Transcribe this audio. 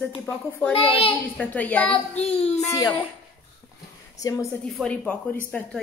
Stati poco fuori oggi rispetto a ieri. Sì, amore. Siamo stati fuori poco rispetto a